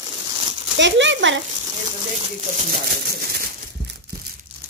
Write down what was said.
देख लो एक बार। ये तो देख दी पसंद आ गई।